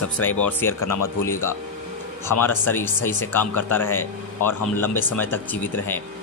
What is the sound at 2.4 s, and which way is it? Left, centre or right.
Speech, centre.